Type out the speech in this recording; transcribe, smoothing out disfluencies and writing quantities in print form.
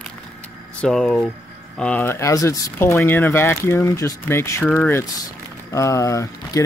So as it's pulling in a vacuum, just make sure it's getting